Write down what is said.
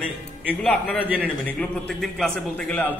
এগুলো আপনারা জেনে নেবেন, এগুলো প্রত্যেকদিন ক্লাসে বলতে গেলে।